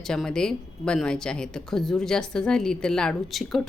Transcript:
त्याच्यामध्ये बनवायचे आहे. तर खजूर जास्त झाली तर लाडू चिकट.